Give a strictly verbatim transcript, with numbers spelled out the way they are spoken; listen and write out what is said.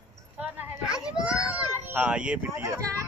हाँ ये बिटिया।